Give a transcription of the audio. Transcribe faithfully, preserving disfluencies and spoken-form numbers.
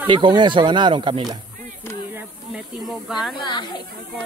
Y con eso ganaron, Camila. Pues sí, le metimos ganas.